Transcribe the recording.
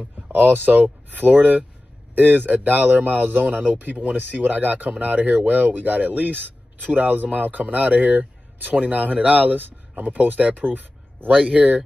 Also, Florida is a dollar a mile zone. I know people want to see what I got coming out of here. Well, we got at least $2 a mile coming out of here, $2,900. I'm gonna post that proof right here.